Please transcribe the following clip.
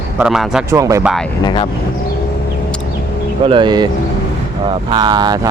ประมาณสักช่วงบ่ายๆนะครับ ก็เลย พา